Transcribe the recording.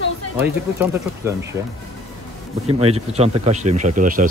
Ayıcıklı çanta çok güzelmiş ya. Bakayım ayıcıklı çanta kaç liraymış arkadaşlar.